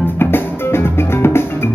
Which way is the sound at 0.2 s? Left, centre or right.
Left.